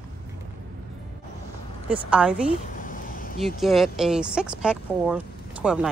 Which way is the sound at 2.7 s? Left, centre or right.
Left.